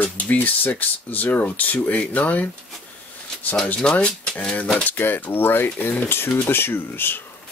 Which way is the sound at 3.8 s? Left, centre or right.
Centre.